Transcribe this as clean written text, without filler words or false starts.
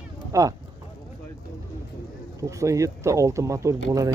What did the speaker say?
Ha. 97 6 motor bo'lar.